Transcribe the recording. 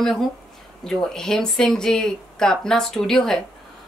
में हूँ, जो हेम सिंह जी का अपना स्टूडियो है।